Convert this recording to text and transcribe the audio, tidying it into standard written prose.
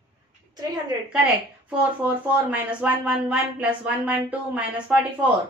300. Correct. 444 minus 111 plus 112 minus 44.